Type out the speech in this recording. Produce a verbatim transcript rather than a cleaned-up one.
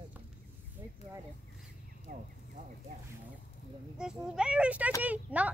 Where's the rider? No, not like that. No. You don't need This is very stretchy. Not.